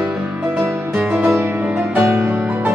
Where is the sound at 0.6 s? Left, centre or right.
Right.